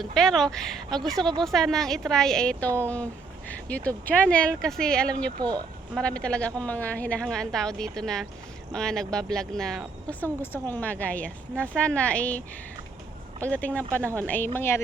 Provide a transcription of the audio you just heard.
Pero ang gusto ko po sanang itry ay itong YouTube channel kasi alam niyo po, marami talaga akong mga hinahangaan tao dito na mga nagbablog na gustong gusto kong magaya. Na sana ay pagdating ng panahon ay mangyari.